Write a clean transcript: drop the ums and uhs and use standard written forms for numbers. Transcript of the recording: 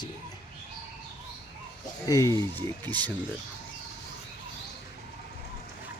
এই যে কি সুন্দর।